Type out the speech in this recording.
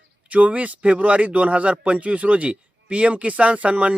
24 February 2025 रोजी PM किसान सन्मान.